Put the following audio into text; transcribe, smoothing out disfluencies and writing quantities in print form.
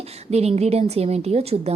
దీని ఇంగ్రీడియంట్స్ ఏమేంటియో చూద్దాం.